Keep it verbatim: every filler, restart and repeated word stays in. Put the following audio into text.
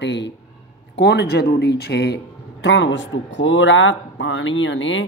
કોણ જરૂરી છે? ત્રણ વસ્તુ: ખોરાક, પાણી અને